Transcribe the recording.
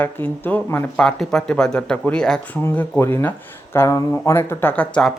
কিন্তু মানে পাটে পাটে বাজারটা করি, একসঙ্গে করি না, কারণ অনেকটা টাকা চাপ।